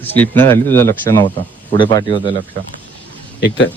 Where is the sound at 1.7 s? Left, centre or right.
Centre.